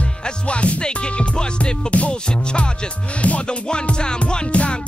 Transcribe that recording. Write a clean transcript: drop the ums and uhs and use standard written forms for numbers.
That's why I stay getting busted for bullshit charges. More than one time, one time.